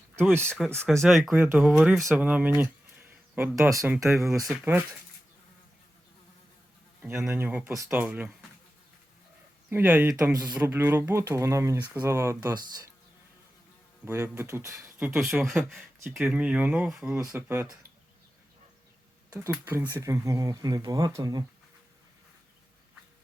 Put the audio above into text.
Тобто з хазяйкою я договорився, вона мені віддасть он той велосипед. Я на нього поставлю. Ну, я їй там зроблю роботу, вона мені сказала, віддасть. Бо якби тут ось тільки мій онов велосипед. Та тут, в принципі, мого небагато, ну.